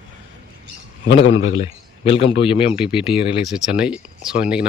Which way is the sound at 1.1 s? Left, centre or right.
Left.